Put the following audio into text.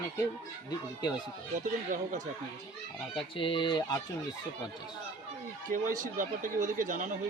অনেকে কেওয়াইসি করে। কতজন গ্রাহক আছে আপনার কাছে? আমার কাছে 4850। কেওয়াইসির ব্যাপারটা কি ওদেরকে জানানো হয়েছে?